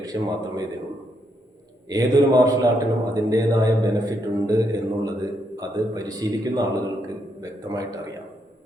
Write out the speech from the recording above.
ലക്ഷ്യം മാത്രമേ ഇതിനുള്ളൂ. ഏതൊരു മാർഷൽ ആർട്ടിനും അതിന്റേതായ ബെനിഫിറ്റ് ഉണ്ട് എന്നുള്ളത് അത് പരിശീലിക്കുന്ന ആളുകൾക്ക് വ്യക്തമായിട്ടറിയാം.